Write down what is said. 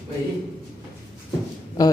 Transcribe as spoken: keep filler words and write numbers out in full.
Wait.